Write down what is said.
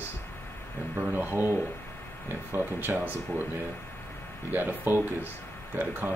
And burn a hole in fucking child support, man. You gotta focus. Gotta